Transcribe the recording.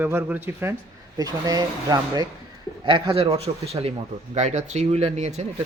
ব্যবহার করেছি ফ্রেন্ডস। পেছনে drum brake, 1000 watt শক্তিশালী মোটর। গাড়িটা থ্রি হুইলার নিয়েছেন, এটা।